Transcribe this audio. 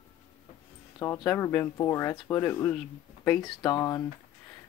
That's all it's ever been for. That's what it was based on.